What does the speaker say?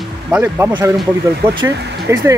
¿Vale? Vamos a ver un poquito el coche. Es de